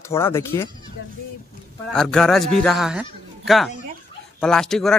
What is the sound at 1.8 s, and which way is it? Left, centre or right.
A man's voice, centre.